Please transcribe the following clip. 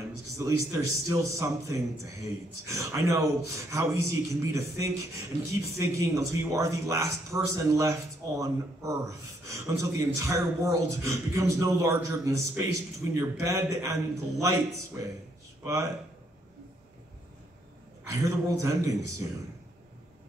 Because at least there's still something to hate. I know how easy it can be to think and keep thinking until you are the last person left on Earth, until the entire world becomes no larger than the space between your bed and the light switch. But I hear the world's ending soon.